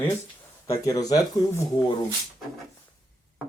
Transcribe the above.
Вниз, так і розеткою вгору.